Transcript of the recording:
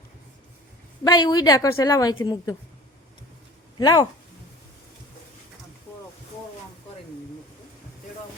બાઈ ઉઈડા કરશે. લાવો, અહીંથી મૂક દો, લાવો. આમ કોરો કોરો આમ કરીને મૂકજો. તેડો.